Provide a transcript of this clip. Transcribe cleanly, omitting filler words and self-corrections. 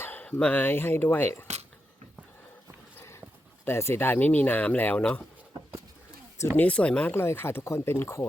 ไม้ให้ด้วย แต่เสียดายไม่มีน้ำแล้วเนาะ จุดนี้สวยมากเลยค่ะ ทุกคนเป็นโขด